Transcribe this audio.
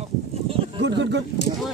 Good, good, good.